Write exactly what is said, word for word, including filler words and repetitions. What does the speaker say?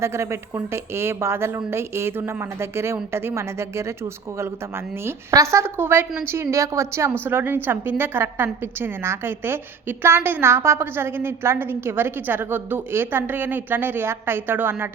దగ్గర పెట్టుకుంటే ఏ బాధలు ఉండయి, ఏదున్నా మన దగ్గరే ఉంటుంది, మన దగ్గరే చూసుకోగలుగుతాం అన్నీ. ప్రసాద్ కువైట్ నుంచి ఇండియాకు వచ్చి ఆ ముసలోడిని చంపిందే కరెక్ట్ అనిపించింది నాకైతే. ఇట్లాంటిది నా పాపకు జరిగింది, ఇట్లాంటిది ఇంకెవరికి జరగొద్దు, ఏ తండ్రి అయినా ఇట్లానే రియాక్ట్ అవుతాడు అన్నట్టు.